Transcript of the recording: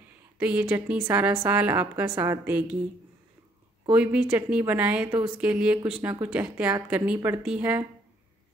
तो ये चटनी सारा साल आपका साथ देगी। कोई भी चटनी बनाए तो उसके लिए कुछ ना कुछ एहतियात करनी पड़ती है।